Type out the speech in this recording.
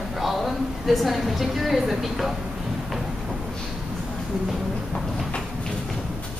For all of them. This one in particular is the pico.